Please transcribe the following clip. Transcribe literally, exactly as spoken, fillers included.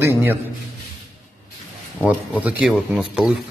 Нет. Вот, вот такие вот у нас полы.